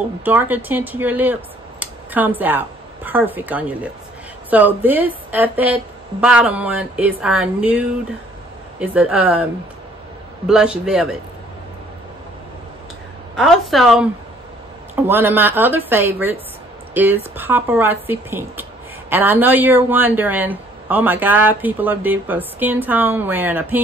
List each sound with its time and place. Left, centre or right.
0.2 s a woman's voice: centre
13.4 s a woman's voice: centre